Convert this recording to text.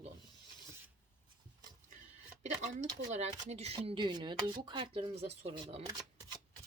Bir de anlık olarak ne düşündüğünü duygu kartlarımıza soralım.